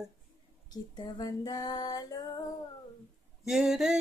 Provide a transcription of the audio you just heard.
கிட்ட வந்தாலோ. எடை.